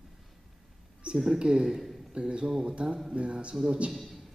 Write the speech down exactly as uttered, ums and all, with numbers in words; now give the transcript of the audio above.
Siempre que regreso a Bogotá me da soroche.